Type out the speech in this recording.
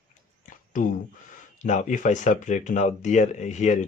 2. Now if I subtract, now here it